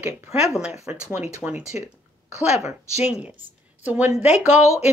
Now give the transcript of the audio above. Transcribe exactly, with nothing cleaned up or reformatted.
It prevalent for twenty twenty-two. Clever, genius. So when they go in